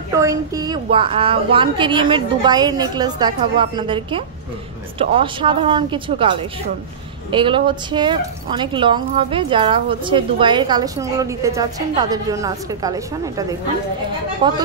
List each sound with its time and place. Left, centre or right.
0.2 s a woman's voice: centre